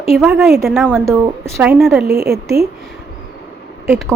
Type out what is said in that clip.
ಇವಾಗ ಇದನ್ನು ಒಂದು ಸ್ಟ್ರೈನರಲ್ಲಿ ಎತ್ತಿ ಇಟ್ಕೊಂಡು.